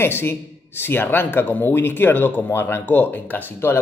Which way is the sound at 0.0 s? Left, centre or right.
Left.